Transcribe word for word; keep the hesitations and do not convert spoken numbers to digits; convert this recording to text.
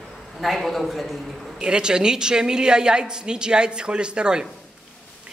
Naj bodo v hladilniku. In reče, nič, Emilija, jajc, nič jajc, holesterol.